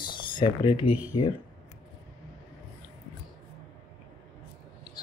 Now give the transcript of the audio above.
Separately here.